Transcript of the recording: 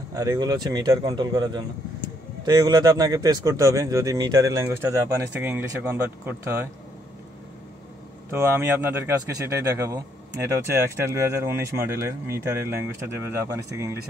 আর এগুলো হচ্ছে metre control করার জন্য। তো এগুলোতে আপনাকে প্রেস করতে হবে যদি মিটারের ল্যাঙ্গুয়েজটা জাপানিজ থেকে ইংলিশে কনভার্ট করতে হয়। তো আমি আপনাদেরকে আজকে সেটাই দেখাবো। এটা হচ্ছে এক্সট্রেইল 2019 মডেলের মিটারের ল্যাঙ্গুয়েজটা যাবে জাপানিজ থেকে ইংলিশে।